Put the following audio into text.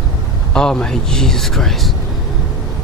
Oh my Jesus Christ.